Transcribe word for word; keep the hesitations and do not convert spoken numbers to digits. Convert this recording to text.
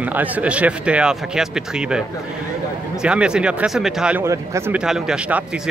Als Chef der Verkehrsbetriebe. Sie haben jetzt in der Pressemitteilung oder die Pressemitteilung der Stadt, die Sie